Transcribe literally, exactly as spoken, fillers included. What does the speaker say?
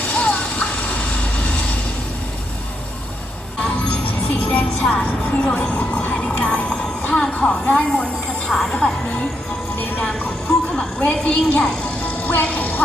สีแดงฉานคือโลหิตภายในกายข้าขอร่ายมนต์คาถาระบัดนี้ ในนามของผู้ขมังเวทที่ยิ่งใหญ่ เวทแห่งความ